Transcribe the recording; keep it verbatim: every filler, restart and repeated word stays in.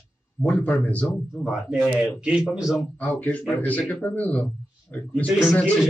Molho parmesão? Não vai. É, o queijo parmesão. Ah, o queijo parmesão. Esse aqui é parmesão. Então esse queijo.